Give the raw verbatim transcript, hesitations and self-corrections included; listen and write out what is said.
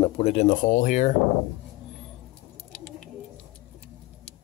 I'm gonna put it in the hole here.